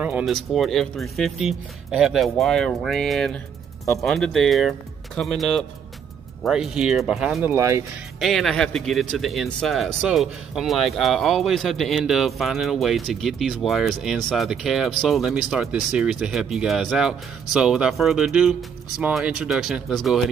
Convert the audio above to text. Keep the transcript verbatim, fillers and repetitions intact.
On this Ford F three fifty, I have that wire ran up under there, coming up right here behind the light, and I have to get it to the inside. So I'm like, I always have to end up finding a way to get these wires inside the cab. So let me start this series to help you guys out. So without further ado, small introduction, let's go ahead and